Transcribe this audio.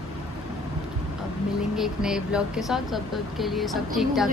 अब मिलेंगे एक नए ब्लॉग के साथ, सब तक के लिए सब ठीक ठाक।